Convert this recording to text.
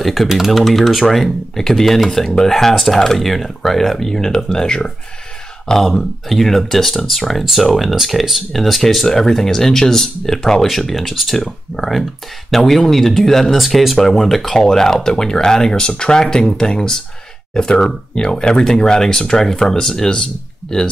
It could be millimeters, right? It could be anything, but it has to have a unit, right? A unit of measure, a unit of distance, right? So in this case, everything is inches. It probably should be inches too, all right? Now we don't need to do that in this case, but I wanted to call it out that when you're adding or subtracting things, if they're, you know, everything you're adding and subtracting from is